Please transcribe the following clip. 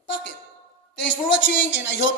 Pocket. Thanks for watching and I hope